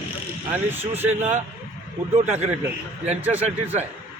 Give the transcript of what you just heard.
आणि शिवसेना उद्धव ठाकरेकर यांच्यासाठीच आहे.